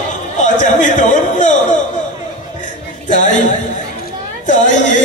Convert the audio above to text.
আজ আমি ধন্য। তাই তাই।